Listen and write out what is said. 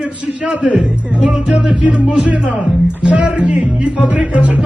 Przysiady, ulubiony film Murzyna, Czarni i Fabryka Czekolady.